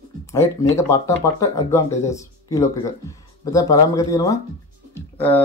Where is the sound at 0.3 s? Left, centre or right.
Centre.